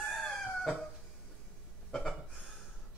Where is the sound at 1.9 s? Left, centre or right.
Centre.